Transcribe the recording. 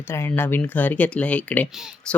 आणि नवीन घर घेतलं आहे इकडे. सो.